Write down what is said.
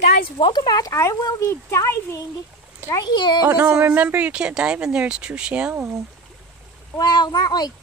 Guys, welcome back. I will be diving right here. Oh, no, remember you can't dive in there. It's too shallow. Well, not like